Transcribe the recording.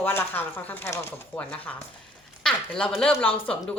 ราะว่าราคามันค่อนข้างแพงพอสมควรนะคะ อ่ะเดี๋ยวเรามาเริ่มลองสวมดู